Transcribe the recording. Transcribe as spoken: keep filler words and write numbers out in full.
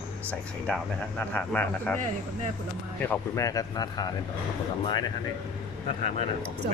ใส่ไข่ดาวนะฮะน่าทานมากนะครับ คุณแม่เนี่ยคุณแม่ผลไม้ นี่ของคุณแม่ก็น่าทานเลยแบบผลไม้นะฮะนี่น่าทานมากนะของคุณแม่